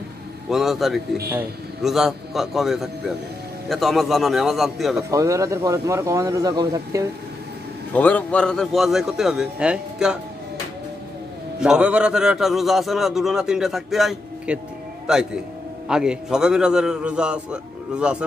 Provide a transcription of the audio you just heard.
15 তারিখে। হ্যাঁ। রোজা কবে থাকতে হবে এ তো আমার জানা নেই, আমার জানতে হবে। শবে বরাতের পরে তোমার কমানো রোজা কবে থাকতে হবে? শবে বরাতের পর যাই করতে হবে। হ্যাঁ। শবে বরাতের একটা রোজা আছে না, দুটো না তিনটে থাকতে হয়? তাই কি আগে শবে মিরাজের রোজা আছে, রোজা আছে।